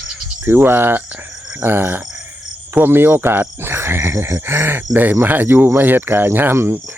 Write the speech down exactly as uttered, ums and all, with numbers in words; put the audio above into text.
ถือว่า อ่า พวกมีโอกาส ได้มาอยู่มาเฮ็ดกะยาม